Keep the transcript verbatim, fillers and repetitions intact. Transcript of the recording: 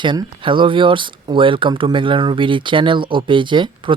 Hello viewers, welcome to Meghla B D channel ও পেজে।